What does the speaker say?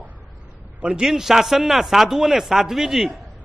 પણ જીન શાસનના સાધુ અને સાધ્વીજી.